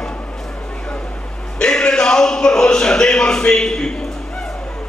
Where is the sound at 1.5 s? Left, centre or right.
Centre.